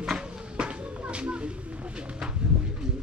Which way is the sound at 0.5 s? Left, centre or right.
Right.